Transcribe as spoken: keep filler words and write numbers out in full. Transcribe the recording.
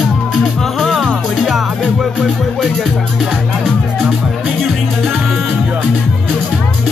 Uh-huh. Yeah, I mean, wait, wait, wait, wait, get. Yeah.